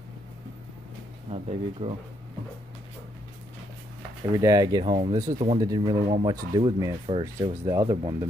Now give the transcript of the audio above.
My baby girl. Every day I get home, this is the one that didn't really want much to do with me at first. It was the other one, the